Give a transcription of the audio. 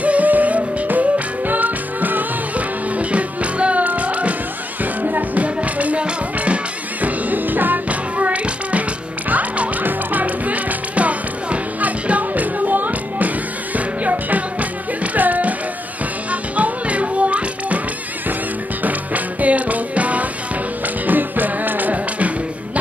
If this is love, then I should have had enough. It's time to break. Oh, my resistance. I don't want your innocent kisses. I only want innocent kisses.